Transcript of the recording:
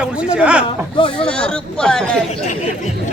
செருப்பால.